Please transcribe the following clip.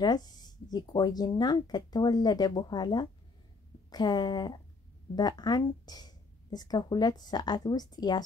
ድረስ ይቆይና ከተወለደ በኋላ በ1 እስከ 2 ሰዓት ውስጥ።